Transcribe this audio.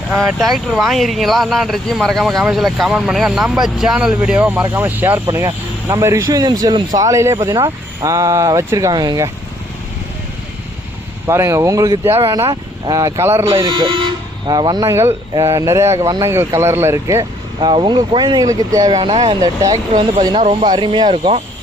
Tractor வாங்கியிருக்கீங்களா என்னான்றதையும் மறக்காமல் கமெண்ட்ஸில் கமெண்ட் பண்ணுங்கள். நம்ம சேனல் வீடியோவை மறக்காமல் ஷேர் பண்ணுங்கள். நம்ம ரிஷிவந்தியம் செல்லும் சாலையிலே பார்த்தீங்கன்னா வச்சுருக்காங்கங்க. பாருங்கள், உங்களுக்கு தேவையான கலரில் இருக்குது. வண்ணங்கள் நிறையா வண்ணங்கள் கலரில் இருக்குது. உங்கள் குழந்தைங்களுக்கு தேவையான இந்த டிராக்டர் வந்து பார்த்திங்கன்னா ரொம்ப அருமையாக இருக்கும்.